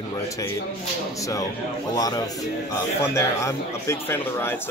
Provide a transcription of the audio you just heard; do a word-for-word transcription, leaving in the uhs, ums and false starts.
Rotate. So a lot of uh, fun there. I'm a big fan of the ride. So.